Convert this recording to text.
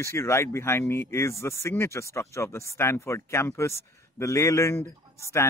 You see right behind me is the signature structure of the Stanford campus, the Leland Stanford.